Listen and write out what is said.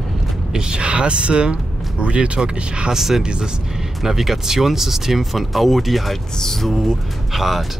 Ich hasse Real Talk, ich hasse dieses Navigationssystem von Audi halt so hart.